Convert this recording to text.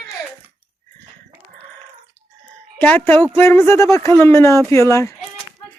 Gel tavuklarımıza da bakalım mı ne yapıyorlar. Evet.